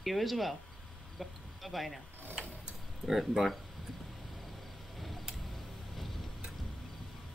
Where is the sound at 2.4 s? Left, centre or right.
Right.